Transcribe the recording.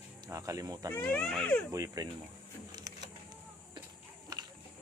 Nakakalimutan mo yung may boyfriend mo.